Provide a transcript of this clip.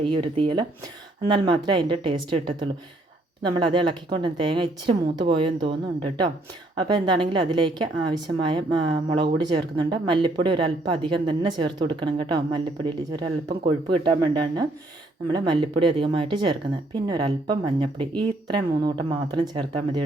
ഈ ഒരു തീയൽ. എന്നാൽ മാത്രമേ അതിന്റെ ടേസ്റ്റ് കിട്ടത്തുള്ളൂ. നമ്മളത് ഇളക്കിക്കൊണ്ട് തേങ്ങ ഇച്ചിരി മൂത്ത് പോയെന്ന് തോന്നുന്നുണ്ട് കേട്ടോ. അപ്പോൾ എന്താണെങ്കിലും അതിലേക്ക് ആവശ്യമായ മുളക് പൊടി ചേർക്കുന്നുണ്ട്. മല്ലിപ്പൊടി ഒരല്പം അധികം തന്നെ ചേർത്ത് കൊടുക്കണം കേട്ടോ. മല്ലിപ്പൊടിയിൽ ഒരല്പം കൊഴുപ്പ് കിട്ടാൻ വേണ്ടിയാണ് നമ്മൾ മല്ലിപ്പൊടി അധികമായിട്ട് ചേർക്കുന്നത്. പിന്നെ ഒരല്പം മഞ്ഞൾപ്പൊടി. ഈ ഇത്രയും മൂന്ന് കൂട്ടം മാത്രം ചേർത്താൽ മതി.